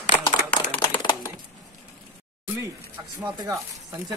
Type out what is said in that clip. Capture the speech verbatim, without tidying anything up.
నేను మారుతా వెంపడిస్తుంది. పులి అకస్మాత్తుగా సంచ.